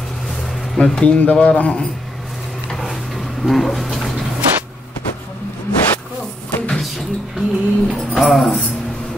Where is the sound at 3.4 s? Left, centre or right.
Centre.